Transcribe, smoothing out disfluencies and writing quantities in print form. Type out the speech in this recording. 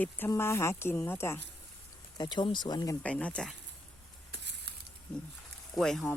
ลิปทำมาหากินเนาะจ้ะ ก็ชมสวนกันไปเนาะจ้ะ นี่กล้วยหอม